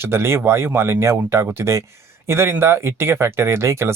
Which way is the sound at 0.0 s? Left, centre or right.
Right.